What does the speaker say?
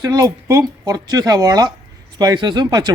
ഉപ്പും കുറച്ച് സവാള സ്പൈസസും പച്ചമുളകും.